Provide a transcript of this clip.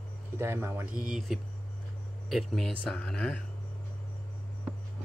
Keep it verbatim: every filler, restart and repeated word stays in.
ที่ได้มาวันที่ ยี่สิบเอ็ด เมษายนนะ